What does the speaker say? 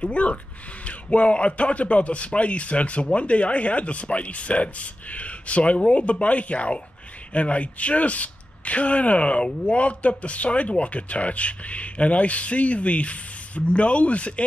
To work. Well, I've talked about the Spidey sense, and one day I had the Spidey sense. So I rolled the bike out, and I just kind of walked up the sidewalk a touch, and I see the nose